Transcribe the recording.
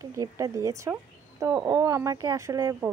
গিফটটা দিয়েছো। তো ও আমাকে আসলে।